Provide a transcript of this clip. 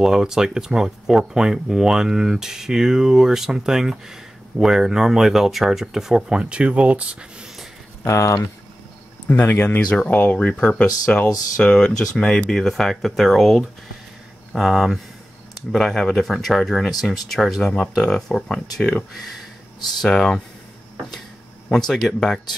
Low. It's more like 4.12 or something, where normally they'll charge up to 4.2 volts. And then again, these are all repurposed cells, so it just may be the fact that they're old. But I have a different charger and it seems to charge them up to 4.2. So once I get back